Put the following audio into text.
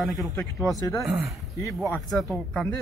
Guruhda kutib olsanglar, и bu aksiya qanday?